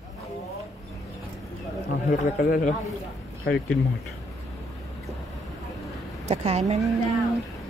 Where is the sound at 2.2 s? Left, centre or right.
Left.